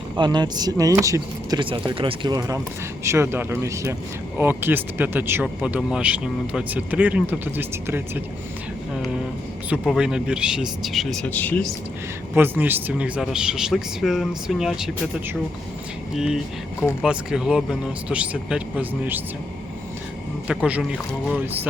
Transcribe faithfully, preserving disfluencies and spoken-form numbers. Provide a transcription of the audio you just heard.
А на, ці, на іншій тридцять якраз кілограм. Що далі у них є? Окіст п'ятачок по-домашньому двадцять три гривні, тобто двісті тридцять. Е, суповий набір шість шістдесят шість. По знижці в них зараз шашлик свинячий п'ятачок і ковбаски Глобино сто шістдесят п'ять по знижці. Також у них ось.